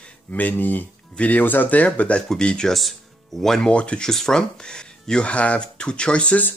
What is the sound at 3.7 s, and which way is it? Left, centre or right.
Speech, left.